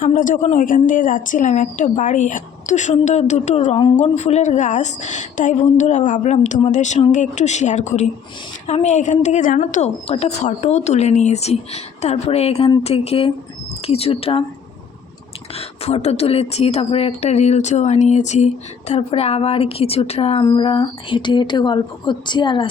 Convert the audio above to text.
আমরা যখন ওইখান দিয়ে যাচ্ছিলাম, একটা বাড়ি, এত সুন্দর দুটো রঙ্গন ফুলের গাছ, তাই বন্ধুরা ভাবলাম তোমাদের সঙ্গে একটু শেয়ার করি। আমি এখান থেকে জানো তো কটা ফটোও তুলে নিয়েছি। তারপরে এখান থেকে কিছুটা ফটো তুলেছি, তারপরে একটা রিলসও বানিয়েছি। তারপরে আবার কিছুটা আমরা হেঁটে হেঁটে গল্প করছি আর।